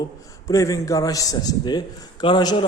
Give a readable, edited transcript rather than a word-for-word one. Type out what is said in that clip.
Bura evin qaraj hissəsidir. Qaraja.